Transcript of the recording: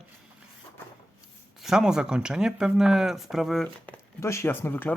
Samo zakończenie pewne sprawy dość jasno wyklarowuje.